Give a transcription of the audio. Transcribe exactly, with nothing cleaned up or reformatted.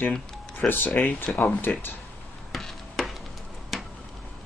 Press A to update.